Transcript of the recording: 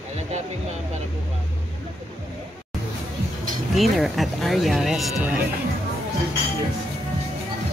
Dinner at Arya Restaurant.